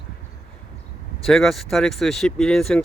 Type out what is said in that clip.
제가 스타렉스 11인승.